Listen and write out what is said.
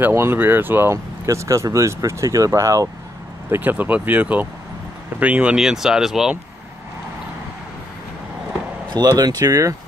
Got one rear as well. Guess the customer really is particular about how they kept the vehicle. I bring you on the inside as well. It's a leather interior.